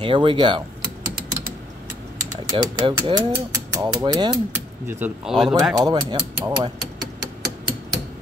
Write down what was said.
Here we go. All right, go, go, go. All the way in. Just all the way to the back? All the way, yep, all the way.